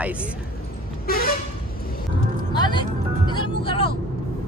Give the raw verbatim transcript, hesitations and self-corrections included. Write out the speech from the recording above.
इधर मुंह करो।